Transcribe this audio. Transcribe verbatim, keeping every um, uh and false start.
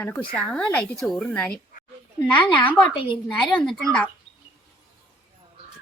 നല്ല കുശാലായിട്ട് ചോറുന്നാന്. എന്നാ ഞാൻ പോട്ടെ, വിരുന്നാര് വന്നിട്ടുണ്ടാവും.